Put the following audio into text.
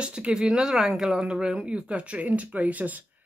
Just to give you another angle on the room, you've got your integrated